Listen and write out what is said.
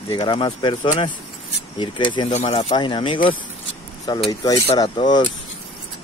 Llegar a más personas, ir creciendo más la página, amigos. Un saludito ahí para todos.